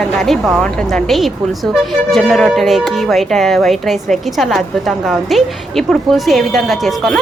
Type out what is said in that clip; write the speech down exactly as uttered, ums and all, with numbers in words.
కానీ బాగుంటుందండి ఈ పులుసు. జొన్న రొట్టెలకి, వైట్ వైట్ రైస్లకి చాలా అద్భుతంగా ఉంది. ఇప్పుడు పులుసు ఏ విధంగా చేసుకోవాలో.